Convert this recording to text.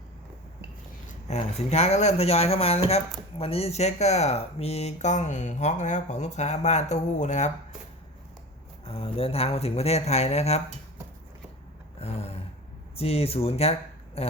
สินค้าก็เริ่มทยอยเข้ามานะครับ วันนี้เช็คก็มีกล้องฮอกนะครับของลูกค้าบ้านเต้าหู้นะครับ เดินทางมาถึงประเทศไทยนะครับG0 Cat